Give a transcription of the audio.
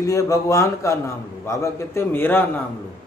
इसलिए भगवान का नाम लो। बाबा कहते मेरा नाम लो।